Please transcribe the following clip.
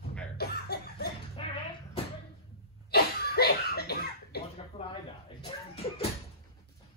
America. Watching a fly die.